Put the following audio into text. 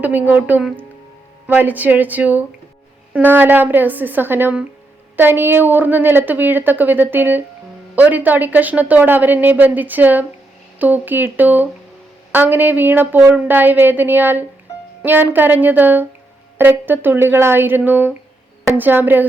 ഇങ്ങോട്ടും വലിച്ചിഴച്ചു. നാലാം രഹസ്യസഹനം. തനിയെ ഊർന്ന് നിലത്ത് വീഴത്തക്ക വിധത്തിൽ ഒരു തടിക്കഷ്ണത്തോട് അവരെന്നെ ബന്ധിച്ച് തൂക്കിയിട്ടു. അങ്ങനെ വീണപ്പോൾ ഉണ്ടായ വേദനയാൽ ഞാൻ കരഞ്ഞത് രക്തത്തുള്ളികളായിരുന്നു. അഞ്ചാം.